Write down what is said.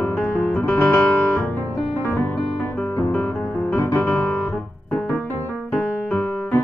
(no speech)